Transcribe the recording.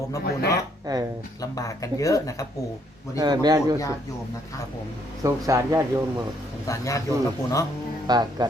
มนะปู่เนาะ เออ ลำบากกันเยอะนะครับปู่ วันนี้ก็มาโปรดญาติโยมนะคะ ครับผม สงสารญาติโยมหมด สงสารญาติโยมนะปู่เนาะ ปากกัด